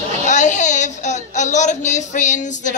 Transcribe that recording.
I have a lot of new friends that